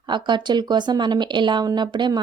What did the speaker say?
ఆ ఖర్చుల కోసం మనం ఇలా ఉన్నప్పుడే.